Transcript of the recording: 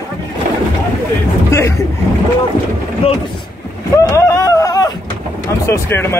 No. I'm so scared of my.